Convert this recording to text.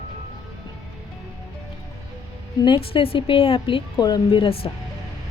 Next recipe आहे आपली कोळंबी रस्सा.